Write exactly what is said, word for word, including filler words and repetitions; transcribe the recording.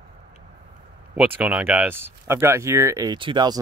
What's going on, guys? I've got here a two thousand.